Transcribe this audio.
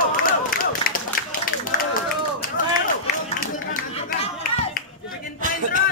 Bikin poin terus.